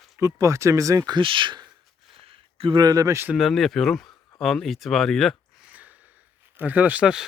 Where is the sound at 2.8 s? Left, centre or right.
Right.